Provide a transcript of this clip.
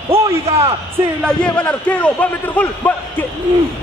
Oiga, se la lleva el arquero, va a meter gol.